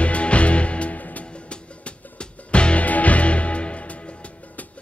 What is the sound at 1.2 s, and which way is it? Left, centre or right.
Music, left.